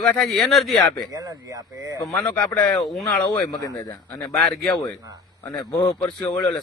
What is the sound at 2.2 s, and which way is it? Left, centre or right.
Speech, centre.